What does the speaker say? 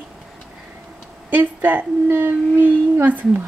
Is that nummy? You want some